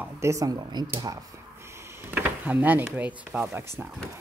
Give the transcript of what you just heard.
This I'm going to have. Have many great products now.